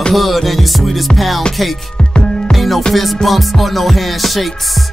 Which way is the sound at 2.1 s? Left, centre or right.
Left.